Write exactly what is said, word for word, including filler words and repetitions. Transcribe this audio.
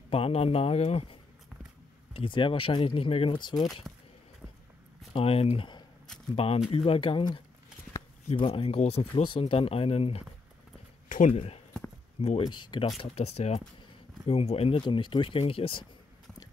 Bahnanlage, die sehr wahrscheinlich nicht mehr genutzt wird. Ein Bahnübergang über einen großen Fluss und dann einen Tunnel, wo ich gedacht habe, dass der irgendwo endet und nicht durchgängig ist.